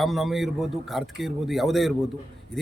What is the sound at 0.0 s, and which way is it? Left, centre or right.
A man's voice, centre.